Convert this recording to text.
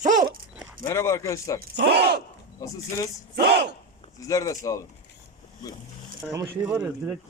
Merhaba arkadaşlar. Sağ ol. Nasılsınız? Sağ ol. Sizler de sağ olun. Ama şey var ya direkt.